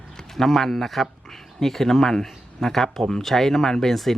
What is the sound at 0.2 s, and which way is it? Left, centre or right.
A man's voice, centre.